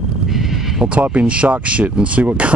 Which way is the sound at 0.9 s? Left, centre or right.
Right.